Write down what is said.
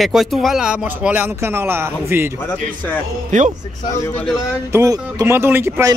Qualquer coisa tu vai lá, mostra, olhar no canal lá o vídeo. Vai dar tudo certo. Viu? Valeu, valeu. Tu manda um link pra ele.